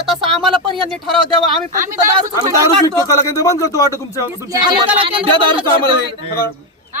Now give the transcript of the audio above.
तसं आम्हाला पण यांनी ठराव द्यावा. आम्ही पण तिथं दारूचं दुकान आम्ही दारूच विकतो, काढतो. कला केंद्र बंद करतो वाटतं तुमच्या आम्ही कला केंद्र द्या दारूचं आम्हाला हे.